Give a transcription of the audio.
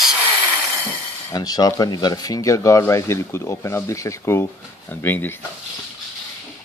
And sharpen. You got a finger guard right here. You could open up this screw and bring this down.